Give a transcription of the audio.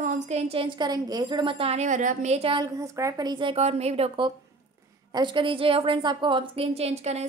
Home screen change करेंगे। थोड़ा बताने वाले आप मेरे चैनल को सब्सक्राइब कर लीजिएगा और मेरे वीडियो को लाइक कर लीजिएगा। फ्रेंड्स, आपको home screen change करने।